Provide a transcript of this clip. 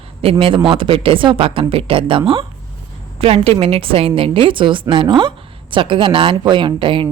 దీని మీద మూత పెట్టేసి ఒక పక్కన పెట్టేద్దాము. 20 మినిట్స్ అయిందండి, చూస్తున్నాను చక్కగా నానిపోయి ఉంటాయండి.